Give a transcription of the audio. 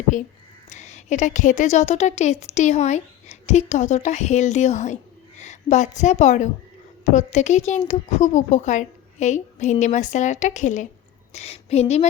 এটা খেতে যতটা টেস্টি হয় ঠিক ততটা হেলদিও হয়। বাচ্চা বড় প্রত্যেকেই কিন্তু খুব উপকার এই ভেন্ডি মশলাটা খেলে। ভেন্ডি।